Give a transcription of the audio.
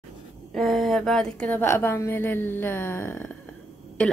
بعد كده بقى بعمل.